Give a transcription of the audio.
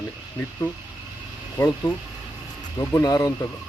ನಿಂತು ಕೊಳೆತು ಗಬ್ಬು ನಾರುವಂಥ.